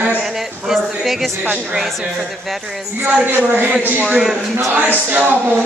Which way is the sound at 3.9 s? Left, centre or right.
Right.